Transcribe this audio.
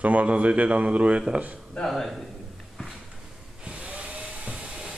Що, можна зайти там на другий етаж? Да, йди.